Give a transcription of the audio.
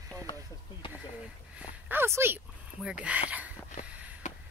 Oh no, it says please use other entrance. Oh, sweet. We're good.